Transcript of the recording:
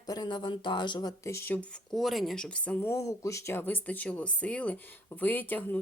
Перенавантажувати, щоб в кореня, щоб самого куща вистачило сили витягнути.